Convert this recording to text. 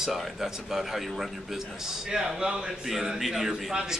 Side. That's about how you run your business, Yeah, well, it's be it in media, be it in